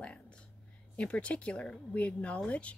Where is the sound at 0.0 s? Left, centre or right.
Centre.